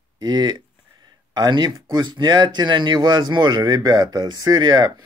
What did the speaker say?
И они вкуснятина невозможно, ребята. Сыр я